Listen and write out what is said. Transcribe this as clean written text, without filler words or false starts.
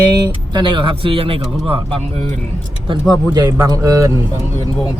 จังไดก่อนครับซื้อยังไงก่อนคุณพ่อ บังเอิญ ท่านพ่อผู้ใหญ่บังเอิญ บังเอิญวง